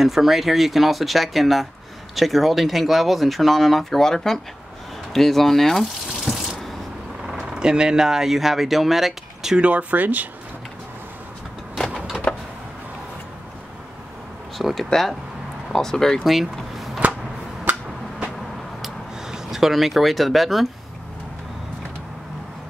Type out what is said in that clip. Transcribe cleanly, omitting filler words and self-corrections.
And from right here you can also check and check your holding tank levels and turn on and off your water pump. It is on now. And then you have a Dometic two-door fridge. So look at that. Also very clean. Let's go to make our way to the bedroom.